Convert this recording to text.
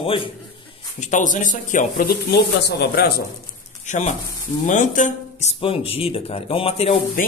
Hoje a gente tá usando isso aqui, ó, um produto novo da Salvabras, ó. Chama manta expandida, cara. É um material bem